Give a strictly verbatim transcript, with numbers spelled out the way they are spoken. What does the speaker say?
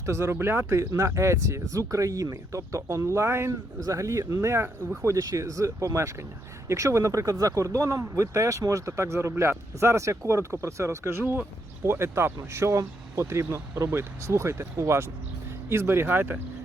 Заробляти на Etsy з України, тобто онлайн, взагалі не виходячи з помешкання. Якщо ви, наприклад, за кордоном, ви теж можете так заробляти. Зараз я коротко про це розкажу поетапно, що вам потрібно робити. Слухайте уважно і зберігайте.